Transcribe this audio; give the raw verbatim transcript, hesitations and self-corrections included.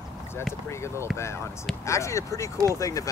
So that's a pretty good little bet, honestly. Yeah. Actually, a pretty cool thing to bet.